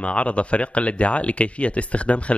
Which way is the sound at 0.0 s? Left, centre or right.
Left.